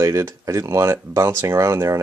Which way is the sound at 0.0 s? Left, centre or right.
Right.